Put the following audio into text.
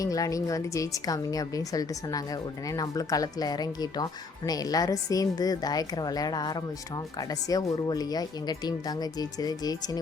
நீங்கள் வந்து ஜெயிச்சு காமிங்க அப்படின்னு சொல்லிட்டு சொன்னாங்க. உடனே நம்மளும் களத்தில் இறங்கிட்டோம். உடனே எல்லோரும் சேர்ந்து தாயக்கரை விளையாட ஆரம்பிச்சிட்டோம். கடைசியாக ஒரு வழியாக எங்கள் டீம் தாங்க ஜெயிச்சது. ஜெயிச்சுன்னு.